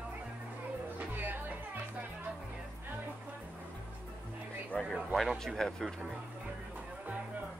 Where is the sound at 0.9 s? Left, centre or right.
Right.